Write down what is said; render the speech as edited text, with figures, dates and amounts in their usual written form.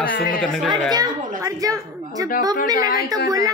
सुन्न करने के लिए लगाया। और जब मम्मी लगा तो बोला।